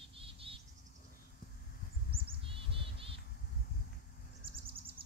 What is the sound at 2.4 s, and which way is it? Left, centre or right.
Bird, right.